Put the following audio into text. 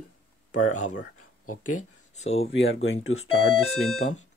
per hour. Okay, so we are going to start the syringe pump.